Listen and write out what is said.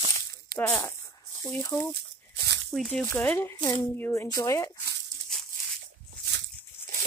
But we hope we do good and you enjoy it.